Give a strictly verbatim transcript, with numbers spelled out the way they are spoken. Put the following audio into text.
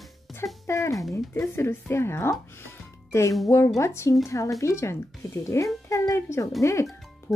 찾다라는 뜻으로 쓰여요. They were watching television. 그들은 텔레비전을.